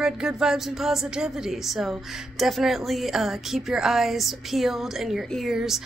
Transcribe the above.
Good vibes and positivity. So definitely keep your eyes peeled and your ears.